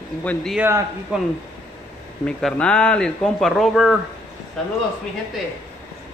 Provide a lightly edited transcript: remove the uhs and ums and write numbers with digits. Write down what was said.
Un buen día aquí con mi carnal y el compa Robert. Saludos, mi gente.